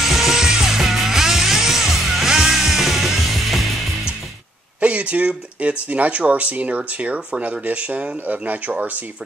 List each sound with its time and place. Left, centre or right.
0.0 s music: centre
4.7 s speech: right